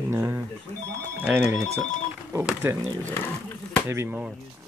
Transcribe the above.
No. Anyway, it's over 10 years old. Maybe more.